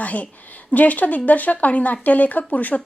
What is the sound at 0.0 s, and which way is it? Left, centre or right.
A woman's voice, left.